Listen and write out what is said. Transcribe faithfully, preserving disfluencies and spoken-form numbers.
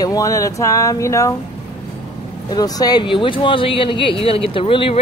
One at a time, you know. It'll save you. Which ones are you gonna get? You're gonna get the really